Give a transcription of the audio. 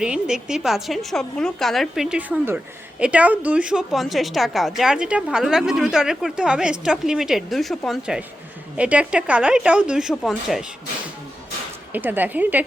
Print দেখতেই পাচ্ছেন, সবগুলো কালার প্রিন্টই সুন্দর। এটাও 250 টাকা। যার যেটা ভালো লাগবে দ্রুত অর্ডার করতে হবে, স্টক লিমিটেড। 250। এটা একটা কালার, এটাও 250। এটা দেখেন, এটা।